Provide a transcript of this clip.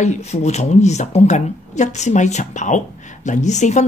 負重20公斤，1000米長跑，能以4分。